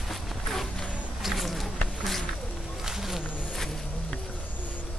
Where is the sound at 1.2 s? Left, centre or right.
Centre.